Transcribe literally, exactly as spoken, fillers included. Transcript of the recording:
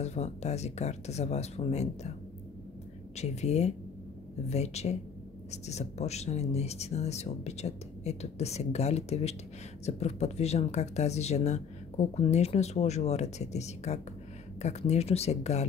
Тази карта за вас в момента, че вие вече сте започнали наистина да се обичате. Ето, да се галите. Вижте, за пръв път виждам как тази жена, колко нежно е сложила ръцете си, как, как нежно се гали.